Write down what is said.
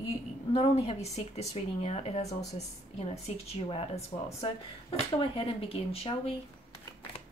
Not only have you seeked this reading out, it has also, you know, seeked you out as well. So let's go ahead and begin, shall we?